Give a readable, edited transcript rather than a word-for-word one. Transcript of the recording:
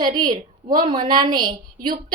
शरीर व मनाने युक्त.